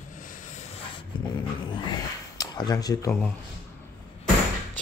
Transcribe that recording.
화장실도 뭐.